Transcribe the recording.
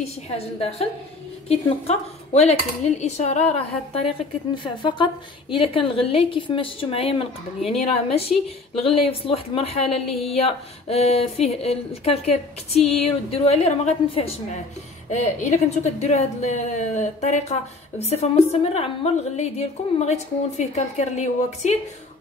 شي حاجة لداخل كيتنقى. ولكن للاشارة راه هاد الطريقة كتنفع فقط الا كان الغلاي كيف ما شفتوا معايا من قبل، يعني راه ماشي الغلاي يوصل لواحد المرحلة اللي هي فيه ال calcaire كثير وديروها ليه راه ما غتنفعش معاه. الا كنتو كديروا هاد الطريقة بصفة مستمرة عمر الغلاي ديالكم ما غيتكون فيه calcaire اللي هو كثير.